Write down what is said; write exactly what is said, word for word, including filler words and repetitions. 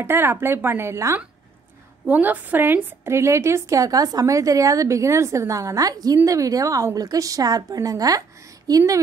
Butter apply பண்ணிடலாம். உங்கள் friends, relatives யாருக்காவது சமையல் தெரியாத பிகினர்ஸ் இருந்தாங்கன்னா இந்த வீடியோவை அவங்களுக்கு ஷேர் பண்ணுங்கள். இந்த.